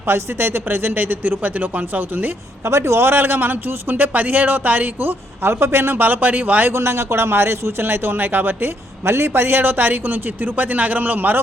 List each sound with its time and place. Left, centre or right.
0.1 s a man's voice: right
2.6 s a man's voice: right
6.7 s a man's voice: right